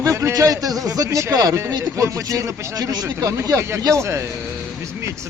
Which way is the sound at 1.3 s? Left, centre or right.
Right.